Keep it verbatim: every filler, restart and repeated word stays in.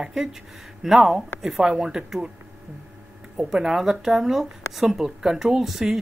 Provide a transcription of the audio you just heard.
Package. Now if I wanted to open another terminal, simple, Control C.